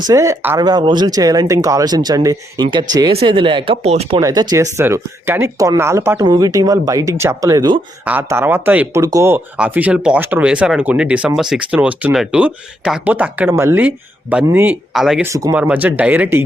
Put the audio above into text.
66 రోజులు చేయాలంటే ఇంకా ఆలోచించండి, ఇంకా చేసేది లేక పోస్ట్పోన్ అయితే చేస్తారు. కానీ కొన్నాళ్ళ పాటు మూవీ టీం వాళ్ళు బయటికి చెప్పలేదు. ఆ తర్వాత ఎప్పుడుకో అఫీషియల్ పోస్టర్ వేశారనుకోండి December 6th వస్తున్నట్టు. కాకపోతే అక్కడ మళ్ళీ బన్నీ అలాగే సుకుమార్ మధ్య డైరెక్ట్.